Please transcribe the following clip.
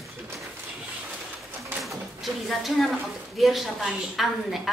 Czyli zaczynam od wiersza pani Anny.